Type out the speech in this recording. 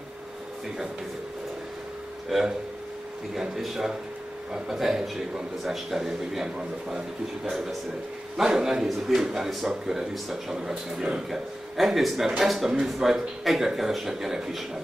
Igen, és a tehetséggondozás terén, hogy milyen gondok vannak, egy kicsit erről beszélek. Nagyon nehéz a délutáni szakkörre visszacsalogatni a gyereket. Egyrészt, mert ezt a műfajt egyre kevesebb gyerek ismeri.